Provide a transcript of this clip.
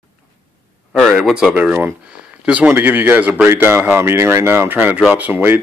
Alright, what's up everyone? Just wanted to give you guys a breakdown of how I'm eating right now. I'm trying to drop some weight.